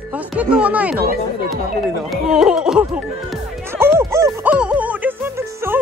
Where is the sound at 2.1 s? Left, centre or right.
Centre.